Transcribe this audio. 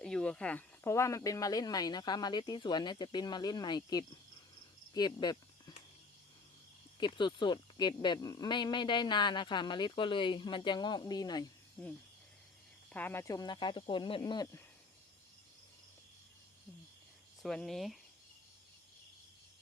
อยู่ค่ะ เพราะว่ามันเป็นเมล็ดใหม่นะคะเมล็ดที่สวนเนี่ยจะเป็นเมล็ดใหม่เก็บแบบ เก็บสดๆเก็บแบบไม่ได้นานนะคะเมล็ดก็เลยมันจะงอกดีหน่อยนี่ พามาชมนะคะ ทุกคนมืดๆ ส่วนนี้